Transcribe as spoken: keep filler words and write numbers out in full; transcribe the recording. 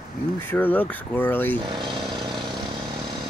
You sure look squirrely.